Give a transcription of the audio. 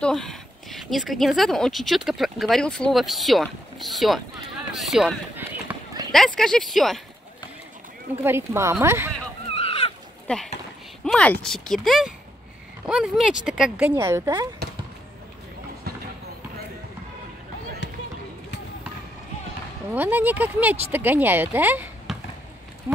Несколько дней назад он очень четко говорил слово «все», «все, все». Да, скажи «все». Он говорит, мама. Да. Мальчики, да? Он в мяч-то как гоняют, а? Вон они как мяч-то гоняют, а?